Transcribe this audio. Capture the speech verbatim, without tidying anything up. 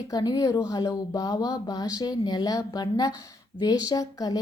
ಕಣವಿಯವರು ಹಲವು ಭಾವ, ಭಾಷೆ, ನೆಲ, ಬಣ್ಣ, ವೇಷ, ಕಲೆ.